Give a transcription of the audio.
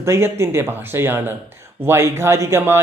ഹൃദയത്തിന്റെ ഭാഷയാണ്. വൈകാരികമായ.